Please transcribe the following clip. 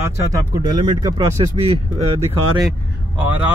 साथ साथ आपको डेवलपमेंट का प्रोसेस भी दिखा रहे हैं। और।